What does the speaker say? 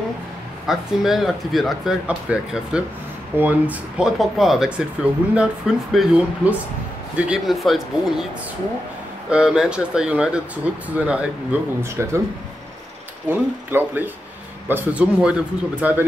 Actimel aktiviert Abwehrkräfte. Und Paul Pogba wechselt für 105 Millionen plus gegebenenfalls Boni zu Manchester United zurück zu seiner alten Wirkungsstätte. Unglaublich, was für Summen heute im Fußball bezahlt werden.